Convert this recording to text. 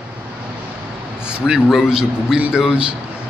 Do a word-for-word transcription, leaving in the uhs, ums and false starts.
Three rows of windows.